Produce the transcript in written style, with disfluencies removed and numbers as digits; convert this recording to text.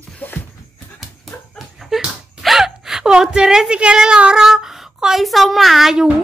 Wong jere sikile lara kok iso mlayu.